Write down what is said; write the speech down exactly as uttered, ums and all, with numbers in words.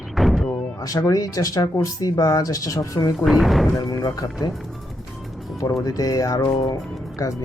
তো আশা করি চেষ্টা করছি বা চেষ্টা সবসময় করি তোমাদের মন রক্ষার্থে। তো পরবর্তীতে আরও কাজ।